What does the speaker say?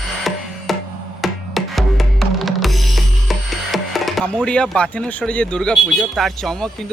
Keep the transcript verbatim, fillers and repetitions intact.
আমুড়িয়া বাথনেশ্বরের যে দুর্গাপুজো, তার চমক কিন্তু।